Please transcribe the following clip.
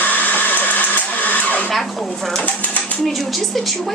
Right back over. I'm going to do just the 2 by